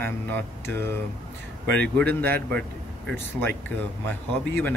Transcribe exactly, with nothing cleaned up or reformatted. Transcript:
I'm not uh, very good in that, but it's like uh, my hobby. When